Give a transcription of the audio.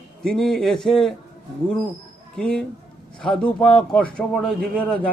তিনি এসে গুরু কি সাধু পাওয়া কষ্ট বড় জীবের।